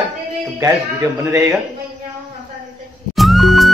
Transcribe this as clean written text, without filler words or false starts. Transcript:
तो guys video बने रहेगा।